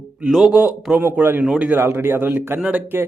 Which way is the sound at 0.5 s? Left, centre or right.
Right.